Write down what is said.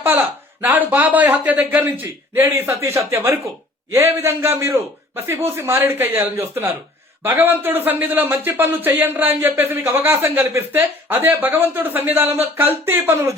చెప్పాలా? నాడు బాబాయ్ హత్య దగ్గర నుంచి నేడు ఈ సతీష్ హత్య వరకు ఏ విధంగా మీరు మసిబూసి మారేడు కయ్యాలని చూస్తున్నారు. భగవంతుడు సన్నిధిలో మంచి పనులు చెయ్యండి అని చెప్పేసి మీకు అవకాశం కల్పిస్తే అదే భగవంతుడు సన్నిధానంలో కల్తీ పనులు.